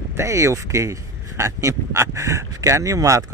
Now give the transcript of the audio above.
Até eu fiquei animado. Fiquei animado.